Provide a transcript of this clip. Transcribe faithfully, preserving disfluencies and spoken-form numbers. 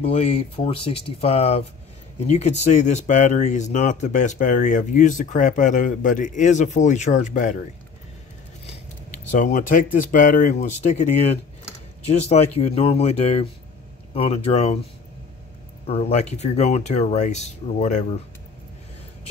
Jubilee four sixty-five, and you can see this battery is not the best battery. I've used the crap out of it, but it is a fully charged battery. So I'm gonna take this battery and I'm gonna stick it in just like you would normally do on a drone, or like if you're going to a race or whatever.